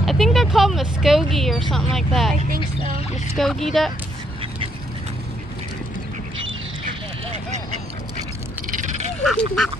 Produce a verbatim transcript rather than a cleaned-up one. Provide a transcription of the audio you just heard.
I think they're called Muskogee or something like that. I think so. Muskogee ducks.